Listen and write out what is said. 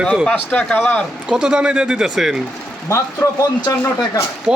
পাঁচটা কালার। কত দামে দিয়ে দিতেছেন? মাত্র 55 টাকা।